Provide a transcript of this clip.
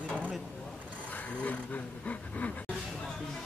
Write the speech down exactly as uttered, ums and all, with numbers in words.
Lima menit. Belum, belum.